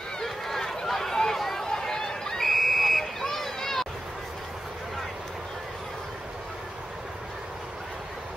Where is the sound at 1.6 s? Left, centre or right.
Left.